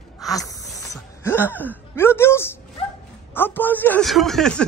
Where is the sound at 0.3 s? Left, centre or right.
Centre.